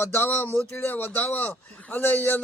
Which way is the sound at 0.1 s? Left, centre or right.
Left.